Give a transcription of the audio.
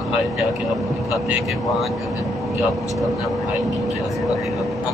हाइल जाके आपको दिखाते हैं कि वहाँ जो है क्या कुछ करना है और हाइल की क्या सूरत है।